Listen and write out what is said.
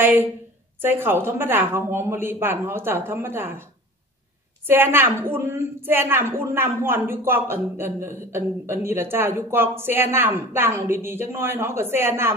ใส่ข้าวธรรมดา ข้าวหอมมะลิบ้านเฮาจ้ะ ธรรมดา แช่น้ำอุ่น แช่น้ำอุ่นน้ำร้อนอยู่ก๊อกอันนี้ล่ะจ้า อยู่ก๊อก แช่น้ำล้างดีๆ จักหน่อยเนาะ ก็แช่น้ำ